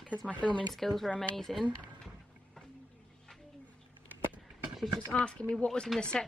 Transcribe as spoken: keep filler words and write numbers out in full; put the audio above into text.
Because my filming skills were amazing. She's just asking me what was in the set.